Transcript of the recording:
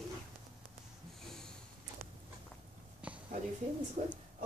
How do you feel? It's good?